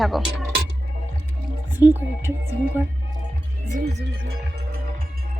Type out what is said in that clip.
থাকো। জুম কর, একটু জুম কর, zoom zoom zoom.